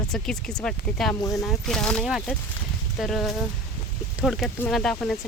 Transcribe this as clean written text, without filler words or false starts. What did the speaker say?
थोडंसं किचकिच वाटते, त्यामुळे ना फिरावं नाही वाटत. तर थोडक्यात तुम्हाला दाखवण्याचा.